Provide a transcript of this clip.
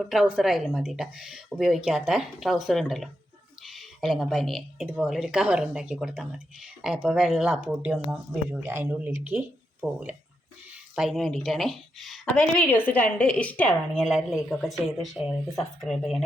Trouser ആയാലും മതി കേട്ടോ. ഉപയോഗിക്കാത്ത ട്രൗസർ ഉണ്ടല്ലോ, അല്ലെങ്കിൽ ബനിയൻ, ഇതുപോലൊരു കവർ ഉണ്ടാക്കി കൊടുത്താൽ മതി. അപ്പോൾ വെള്ളം പൊടിയൊന്നും വീഴൂല, അതിന്റെ ഉള്ളിലേക്ക് പോവില്ല. അപ്പം അതിന് വേണ്ടിയിട്ടാണേ. അപ്പോൾ എന്റെ വീഡിയോസ് കണ്ട് ഇഷ്ടമാണെങ്കിൽ എല്ലാവരും ലൈക്കൊക്കെ ചെയ്ത് ഷെയർ ചെയ്ത് സബ്സ്ക്രൈബ് ചെയ്യണേ.